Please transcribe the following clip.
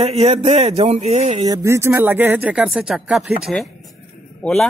ये दे जौन ये बीच में लगे हे, जेकर से चक्का फिट हे, ओला।